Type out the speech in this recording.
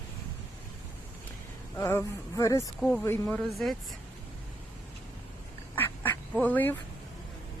Вересковий морозець полив.